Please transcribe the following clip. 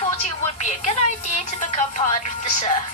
Thought it would be a good idea to become part of the circus.